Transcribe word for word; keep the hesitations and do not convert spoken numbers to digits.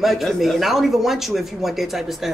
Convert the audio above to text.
Much for me, and I don't even want you if you want that type of stuff.